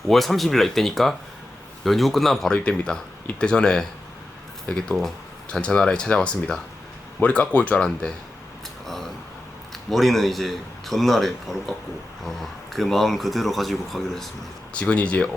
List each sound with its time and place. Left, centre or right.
0.1 s speech: centre
8.9 s a sound: centre
9.9 s speech: centre
14.7 s speech: centre